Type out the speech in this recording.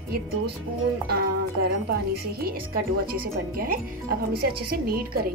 ये 2 स्पून गर्म पानी से ही इसका डो अच्छे से बन गया है। अब हम इसे अच्छे से नीड करेंगे।